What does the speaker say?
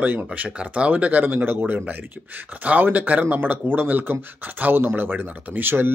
പറയുമ്പോൾ പക്ഷേ കർത്താവിന്റെ കരം നിങ്ങളുടെ കൂടെ ഉണ്ടായിരിക്കും. കർത്താവിന്റെ കരം നമ്മുടെ കൂടെ നിൽക്കും. കർത്താവ് നമ്മളെ വഴി നടത്തും. ഈശോ.